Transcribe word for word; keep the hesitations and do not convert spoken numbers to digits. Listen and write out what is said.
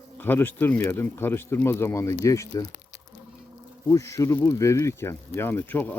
Karıştırmayalım. Karıştırma zamanı geçti. Bu şurubu verirken yani çok